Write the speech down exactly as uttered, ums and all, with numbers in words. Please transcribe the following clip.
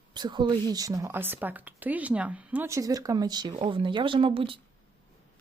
Психологічного аспекту тижня. Ну, четвірка мечів, овни. Я вже, мабуть,